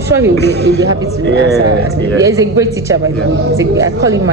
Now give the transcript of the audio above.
Sure he'll be happy to answer. Yeah, he's a great teacher, by the way. I call him.